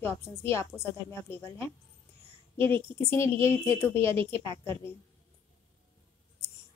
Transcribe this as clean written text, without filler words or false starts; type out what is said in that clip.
के ऑप्शंस भी आपको सदर में अवेलेबल हैं। ये देखिए किसी ने लिए भी थे तो भैया देखिए पैक कर रहे हैं।